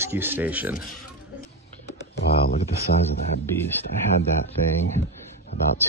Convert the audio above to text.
Rescue station. Wow, look at the size of that beast. I had that thing about